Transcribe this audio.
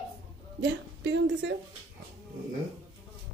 Ya, pide un deseo. ¿No?